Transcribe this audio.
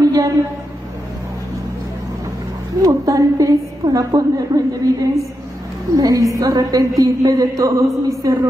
Humillarlo, o tal vez para ponerlo en evidencia. Me hizo arrepentirme de todos mis errores.